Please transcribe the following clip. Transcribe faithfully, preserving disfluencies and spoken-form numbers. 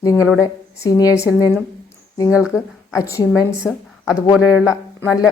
നിങ്ങളുടെ സീനിയേഴ്സിൽ നിന്നും നിങ്ങൾക്ക് അച്ചീവ്മെൻറ്റ്സ് അതുപോലെയുള്ള നല്ല.